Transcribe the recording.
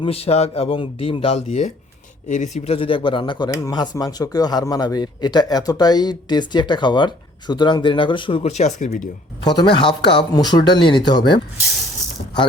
কলমি শাক এবং ডিম ডাল দিয়ে এই রেসিপিটা যদি একবার রান্না করেন, মাছ মাংসকেও হার মানাবে। এটা এতটাই টেস্টি একটা খাবার। সুতরাং দেরি না করে শুরু করছি আজকের ভিডিও। প্রথমে হাফ কাপ মুসুর ডাল নিয়ে নিতে হবে। আর